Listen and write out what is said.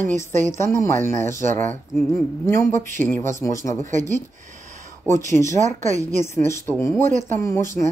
Стоит аномальная жара. Днем вообще невозможно выходить. Очень жарко. Единственное, что у моря там можно.